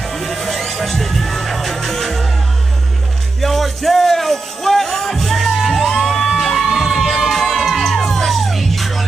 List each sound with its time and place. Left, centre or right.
0.0 s music: centre
3.3 s music: centre